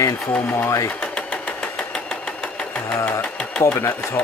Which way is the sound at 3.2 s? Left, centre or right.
Centre.